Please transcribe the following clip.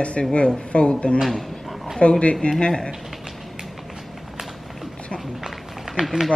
Yes, it will fold the money. Fold it in half. Something thinking about.